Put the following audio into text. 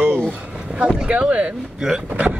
How's it going? Good.